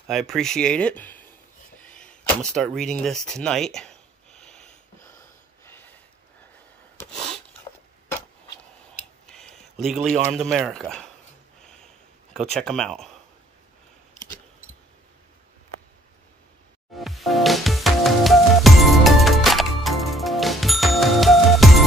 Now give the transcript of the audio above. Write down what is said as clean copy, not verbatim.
I appreciate it. I'm going to start reading this tonight. Legally Armed America. Go check them out.